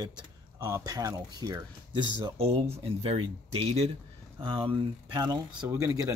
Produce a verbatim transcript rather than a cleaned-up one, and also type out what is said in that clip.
Uh, panel here. This is an old and very dated um, panel, so we're gonna get a